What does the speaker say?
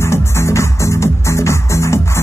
(no speech)